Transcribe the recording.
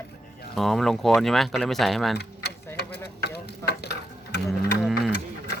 อ๋อ มันลงโคลนใช่ไหมก็เลยไม่ใส่ให้มัน ใส่ให้มันนะเดี๋ยวปลาสลิด อืม